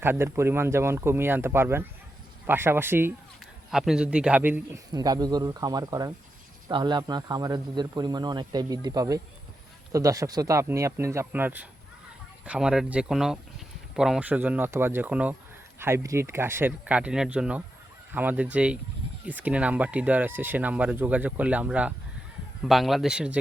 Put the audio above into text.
খাদ্যের পরিমাণ যেমন কমিয়ে আনতে পারবেন, পাশাপাশি আপনি যদি গাভী গরুর খামার করেন তাহলে আপনার খামারের দুধের পরিমাণও অনেকটাই বৃদ্ধি পাবে। তো দর্শক শ্রোতা, আপনি আপনি আপনার খামারের যে কোনো পরামর্শের জন্য অথবা যে কোনো হাইব্রিড ঘাসের কাটিংয়ের জন্য আমাদের যেই স্ক্রিনে নাম্বারটি দেওয়া রয়েছে সে নাম্বারে যোগাযোগ করলে আমরা বাংলাদেশের যে